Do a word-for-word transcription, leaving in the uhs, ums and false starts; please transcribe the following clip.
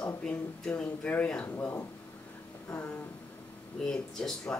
I've been feeling very unwell, um, with just like.